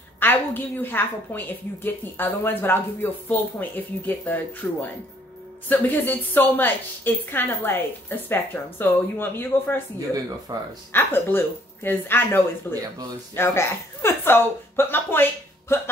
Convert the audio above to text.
I will give you half a point if you get the other ones, but I'll give you a full point if you get the true one. So, because it's so much, it's kind of like a spectrum. So you want me to go first or you? You can go first. I put blue because I know it's blue. Yeah, blue is... Okay. So put my point.